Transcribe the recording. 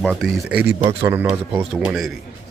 About these 80 bucks on them now as opposed to 180.